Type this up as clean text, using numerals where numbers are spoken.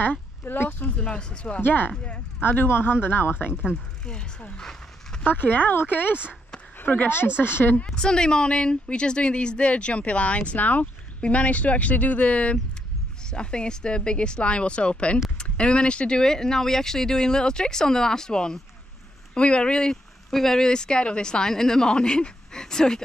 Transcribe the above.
The last one's the nicest one. Yeah. I'll do 100 now, I think. And yeah, so. Fucking hell, look at this. Progression session. Sunday morning, we're just doing these dirt jumpy lines now. We managed to actually do the, I think it's the biggest line what's open, and we managed to do it, and now we're actually doing little tricks on the last one. We were really scared of this line in the morning, so we